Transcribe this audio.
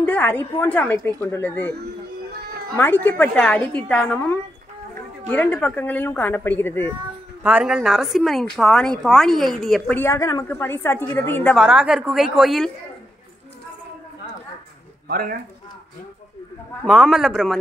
அறை போன்ற அமைப்பை கொண்டுள்ளது. மடிக்கப்பட்ட அடித்திட்டானமும் இரண்டு பக்கங்களிலும் காணப்படுகிறது. பாருங்கள், நரசிம்மனின் பாணியை இது எப்படியாக நமக்கு பறைசாற்றுகிறது இந்த வராகர் குகை கோயில். பாருங்க, மாமல்லபுரம்.